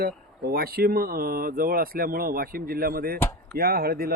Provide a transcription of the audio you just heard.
वाशिम जवळ असल्यामुळं वाशिम जिल्ह्यामध्ये या हळदीला.